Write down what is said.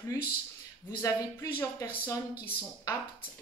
Plus, vous avez plusieurs personnes qui sont aptes.